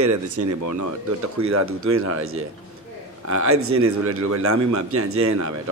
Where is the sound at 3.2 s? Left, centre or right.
Right.